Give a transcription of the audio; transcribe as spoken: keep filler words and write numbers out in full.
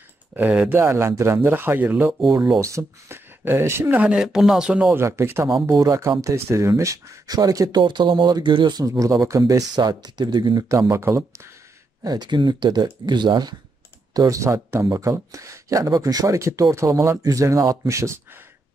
E, değerlendirenlere hayırlı uğurlu olsun. E, şimdi hani bundan sonra ne olacak peki? Tamam, bu rakam test edilmiş. Şu hareketli ortalamaları görüyorsunuz burada, bakın beş saatlikte, bir de günlükten bakalım. Evet, günlükte de güzel. dört saatten bakalım. Yani bakın şu hareketli ortalamaların üzerine atmışız.